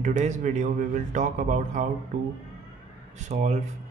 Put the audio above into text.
In today's video we will talk about how to solve